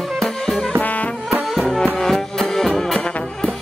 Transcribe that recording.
(no speech)